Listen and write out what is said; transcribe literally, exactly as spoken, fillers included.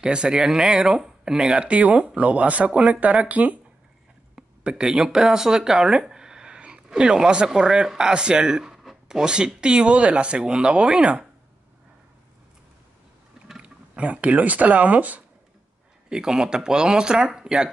Que sería el negro, el negativo, lo vas a conectar aquí, pequeño pedazo de cable, y lo vas a correr hacia el positivo de la segunda bobina. Aquí lo instalamos y como te puedo mostrar, ya.